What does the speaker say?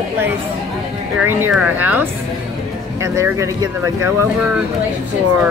Place very near our house, and they're going to give them a go-over for